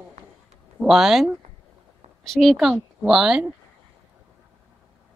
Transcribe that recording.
One. Sige, count. One.